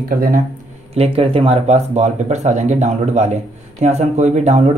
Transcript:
कर देना है। क्लिक करते हमारे पास वॉलपेपर्स आ जाएंगे डाउनलोड वाले। तो यहाँ से हम कोई भी डाउनलोड।